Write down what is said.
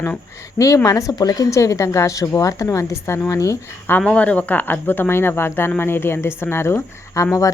నీ మనసు పులకించే విధంగా శుభవార్తను అందిస్తాను అని అమ్మవారు ఒక అద్భుతమైన వాగ్దానం అనేది అందిస్తున్నారు. అమ్మవారు.